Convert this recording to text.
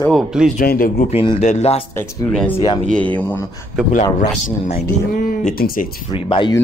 Oh, please join the group. In the last experience, yeah, people are rushing in my DM. They think say it's free, but you.